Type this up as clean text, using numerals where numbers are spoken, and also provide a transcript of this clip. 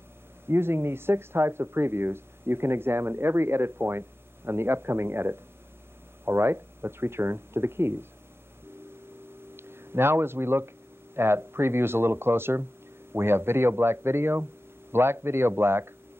Using these six types of previews, you can examine every edit point on the upcoming edit. All right, let's return to the keys. Now as we look at previews a little closer, we have video black video, black video black,